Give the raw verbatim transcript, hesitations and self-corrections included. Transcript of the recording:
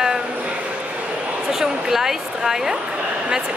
Um, station Gleisdreieck met de